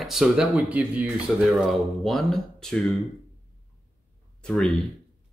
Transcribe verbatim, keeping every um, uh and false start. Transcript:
So that would give you, so there are one, two, three,